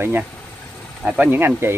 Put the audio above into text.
Nha. Có những anh chị.